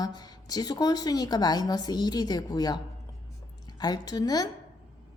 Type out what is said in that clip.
지수가 홀수니까 마이너스 1이 되고요. R2는